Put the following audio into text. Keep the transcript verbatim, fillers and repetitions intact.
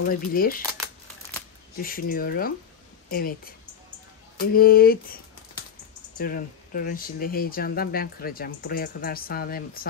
Olabilir. Düşünüyorum. Evet. Evet. Durun. Durun, şimdi heyecandan ben kıracağım. Buraya kadar sağlam.